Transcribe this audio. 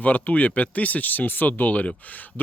Вартує 5700 доларів.